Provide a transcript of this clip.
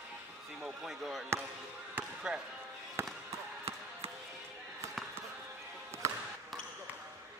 See more point guard, you know, crap.